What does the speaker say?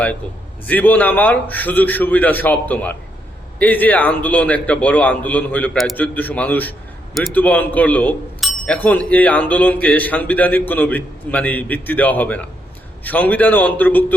আলাইকুম। জীবন আমার, সুযোগ সুবিধা সব তোমার। এই যে আন্দোলন, একটা বড় আন্দোলন হইল, প্রায় 1400 মানুষ মৃত্যুবরণ করলো। এখন এই আন্দোলনকে সাংবিধানিক কোনো ভিত্তি দেওয়া হবে না, সংবিধানে অন্তর্ভুক্ত।